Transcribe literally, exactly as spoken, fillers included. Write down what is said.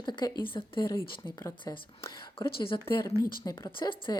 Таке ізотеричний процес? Коротше, ізотермічний процес — це